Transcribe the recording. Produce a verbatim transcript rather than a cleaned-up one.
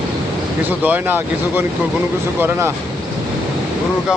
কিছু দয় না, কিছু কোনো কিছু করে না। গরুর কাম।